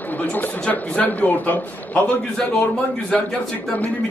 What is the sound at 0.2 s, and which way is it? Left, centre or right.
A man's voice, left.